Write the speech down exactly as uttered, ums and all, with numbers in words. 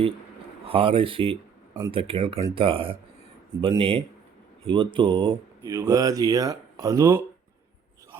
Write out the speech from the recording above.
ಹಾರೈಸಿ ಅಂತ ಕೇಳ್ಕೊಳ್ತಾ ಬನ್ನಿ. ಇವತ್ತು ಯುಗಾದಿಯ ಅದು.